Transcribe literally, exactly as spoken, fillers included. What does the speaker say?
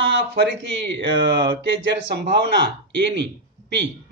ફરીથી કે જ્યારે સંભાવના એની પી.